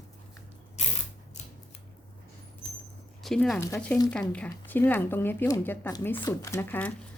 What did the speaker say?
ชิ้นหลังก็เช่นกันค่ะ ชิ้นหลังตรงนี้พี่หงจะตัดไม่สุดนะคะ